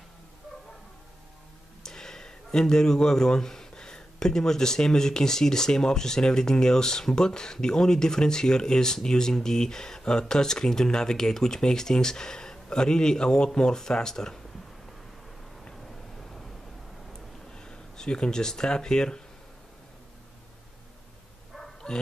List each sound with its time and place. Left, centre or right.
1.8 s speech: centre
17.1 s a sound: centre
21.8 s speech: centre